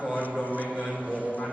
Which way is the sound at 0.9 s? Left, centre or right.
Right.